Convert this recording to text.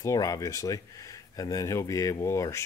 Floor, obviously, and then he'll be able, or